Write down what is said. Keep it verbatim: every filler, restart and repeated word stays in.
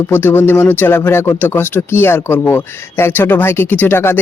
প্রতিবন্ধী মানুষ চলাফেরা করতে কষ্ট, কি আর করব। এক ছোট ভাইকে কিছু টাকা।